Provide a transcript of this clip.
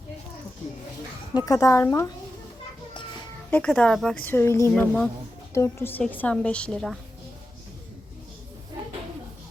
Ne kadar mı? Ne kadar bak söyleyeyim ama. 485 lira.